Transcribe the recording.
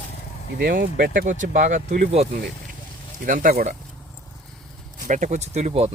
ఇదేమో బెట్టకొచ్చి బాగా తూలిపోతుంది, ఇదంతా కూడా బెట్టకొచ్చి తూలిపోతుంది.